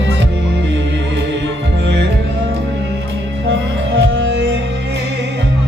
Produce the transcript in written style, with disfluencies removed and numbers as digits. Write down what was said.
ที่เคยรำทำไทย